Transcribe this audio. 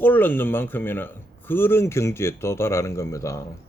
골 넣는 만큼이나 그런 경지에 도달하는 겁니다.